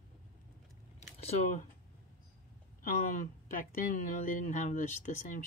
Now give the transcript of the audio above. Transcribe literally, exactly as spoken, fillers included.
So, um, back then, you know, they didn't have this the same.